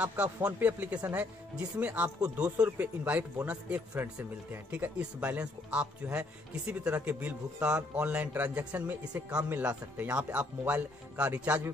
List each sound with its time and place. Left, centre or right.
0.0 s speech: centre